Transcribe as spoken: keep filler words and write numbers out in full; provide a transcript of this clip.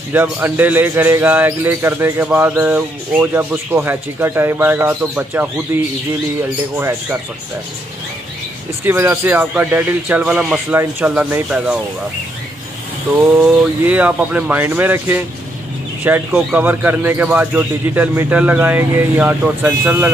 जब अंडे ले करेगा, एग ले करने के बाद वो जब उसको हैचिंग का टाइम आएगा तो बच्चा खुद ही इजीली अंडे को हैच कर सकता है। इसकी वजह से आपका dead in shell वाला मसला इंशाल्लाह नहीं पैदा होगा। तो ये आप अपने माइंड में रखें। शेड को कवर करने के बाद जो डिजिटल मीटर लगाएंगे या ऑटो सेंसर लगा।